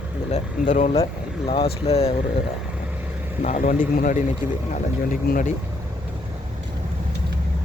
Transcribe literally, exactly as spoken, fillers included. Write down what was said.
இதில் இந்த ரோவில் லாஸ்ட்டில் ஒரு நாலு வண்டிக்கு முன்னாடி நிற்கிது, நாலஞ்சு வண்டிக்கு முன்னாடி.